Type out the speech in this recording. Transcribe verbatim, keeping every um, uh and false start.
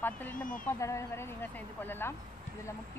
பத்துலேருந்து முப்பது தடவை வரை நீங்கள் செய்து கொள்ளலாம். இதில் முக்கிய.